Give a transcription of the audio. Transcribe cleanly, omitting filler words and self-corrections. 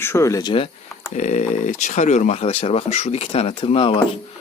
Şöylece çıkarıyorum arkadaşlar. Bakın şurada iki tane tırnağı var.